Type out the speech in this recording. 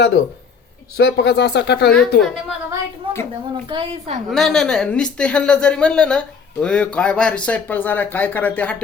राधो, स्वयंपाकाचा असा कटाळ येतो. माणसाने मला वाईट म्हणू द्या म्हणून काही सांगा. नाही नाही नाही, नुसते ह्यांना जरी म्हणलं ना, ओय काय भारी स्वयंपाक झाला, काय करा ते.